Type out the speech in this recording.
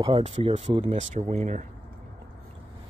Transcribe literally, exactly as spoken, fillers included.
Hard for your food, Mister Wiener.